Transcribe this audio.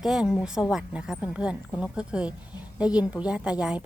แก้งูสวัดนะคะเพื่อนๆคุณนกก็เคยได้ยินปู่ย่าตายาย